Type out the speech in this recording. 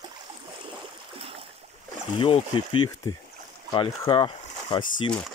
Елки, пихты, ольха, осина.